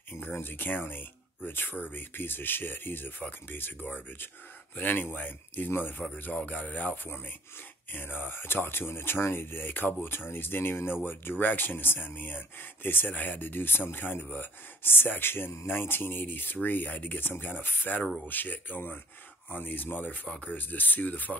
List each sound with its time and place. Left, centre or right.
0.1 s speech: left
6.3 s speech: left
7.1 s speech: left